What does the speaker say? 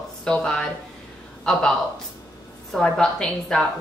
So bad about. So I bought things that